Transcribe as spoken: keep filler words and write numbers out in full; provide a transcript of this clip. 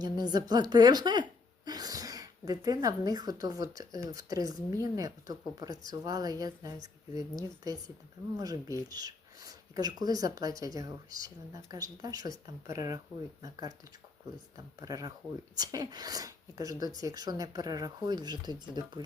Не заплатили. Дитина в них ото от е, в три зміни ото попрацювала, я знаю, скільки днів десять, напевно, може, більше. Я кажу, коли заплатять гроші? Вона каже, да, щось там перерахують на карточку, колись там перерахують. Я кажу, доці, якщо не перерахують, вже тоді до.